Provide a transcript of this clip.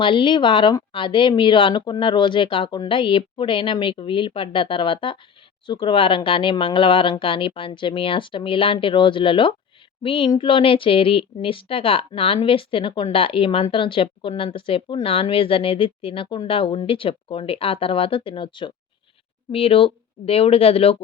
మళ్ళీ వారం అదే మీరు అనుకున్న రోజే కాకుండా ఎప్పుడైనా మీకు వీలు పడ్డ తర్వాత శుక్రవారం కానీ, మంగళవారం కానీ, పంచమి, అష్టమి ఇలాంటి రోజులలో మీ ఇంట్లోనే చేరి నిష్టగా నాన్ వెజ్ తినకుండా ఈ మంత్రం చెప్పుకున్నంతసేపు నాన్ వెజ్ అనేది తినకుండా ఉండి చెప్పుకోండి. ఆ తర్వాత తినొచ్చు. మీరు దేవుడి గదిలో.